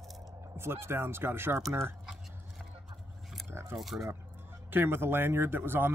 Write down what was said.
Flips down, it's got a sharpener. That velcroed up. Came with a lanyard that was on